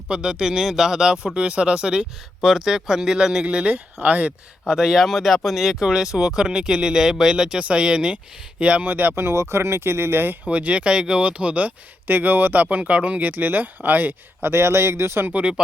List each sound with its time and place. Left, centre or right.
0.1 s speech: centre
3.4 s speech: right
4.7 s speech: centre
5.6 s speech: centre
8.8 s speech: right
9.1 s speech: right
10.5 s speech: right
11.2 s speech: right
12.0 s speech: right
12.8 s speech: right
13.3 s speech: right
14.4 s speech: right
15.3 s speech: right